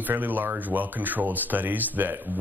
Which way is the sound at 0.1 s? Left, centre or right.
Right.